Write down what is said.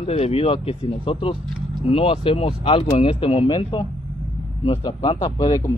Debido a que si nosotros no hacemos algo en este momento, nuestra planta puede comenzar.